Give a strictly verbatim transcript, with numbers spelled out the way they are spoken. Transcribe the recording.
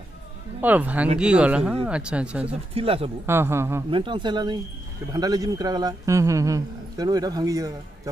ଓ, ଭାଙ୍ଗିଗଲା। ହଁ, ଆଚ୍ଛା ଆଚ୍ଛା ଆଚ୍ଛା। ଥିଲା ସବୁ। ହଁ ହଁ ହଁ। ମେଣ୍ଟେନାନ୍ସ ହେଲାନି, ଭାଣ୍ଡାଲିଜିମ୍ କରାଗଲା। ହୁଁ ହୁଁ ହୁଁ। ତେଣୁ ଏଇଟା ଭାଙ୍ଗିଗଲା।